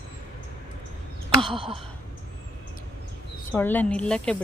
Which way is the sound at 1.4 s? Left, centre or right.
Centre.